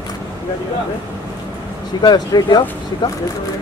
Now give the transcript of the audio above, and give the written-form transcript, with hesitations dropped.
Shikha, straight here. Shikha.